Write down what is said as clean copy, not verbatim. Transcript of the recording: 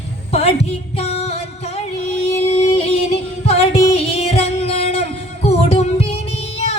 പഠിക്കാൻ കഴിയില്ലിനി പടിയിറങ്ങണം കുടുംബിനിയാ.